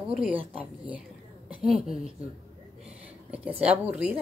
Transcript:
Aburrida esta vieja. Es que sea aburrida.